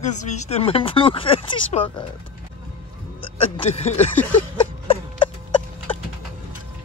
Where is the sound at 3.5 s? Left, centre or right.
Left.